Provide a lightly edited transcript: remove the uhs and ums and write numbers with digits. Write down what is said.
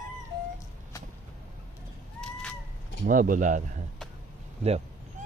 मैं बुला रहा है, ले।